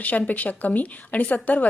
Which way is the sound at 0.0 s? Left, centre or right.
Left.